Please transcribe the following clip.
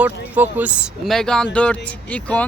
Ford Focus, Megane 4 Icon.